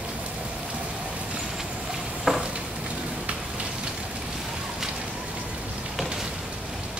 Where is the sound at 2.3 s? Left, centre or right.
Centre.